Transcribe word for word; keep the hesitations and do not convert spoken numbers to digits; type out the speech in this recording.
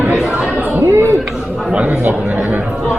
음, 맛있는가 보네.